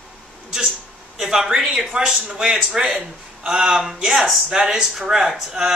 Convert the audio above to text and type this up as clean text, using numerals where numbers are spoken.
Just if I'm reading your question the way it's written, yes, that is correct.